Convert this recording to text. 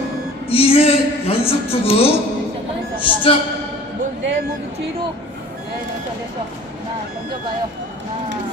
2회 연습 투구 시작. 내 몸 뒤로. 네, 됐어, 됐어. 하나, 던져봐요. 하나.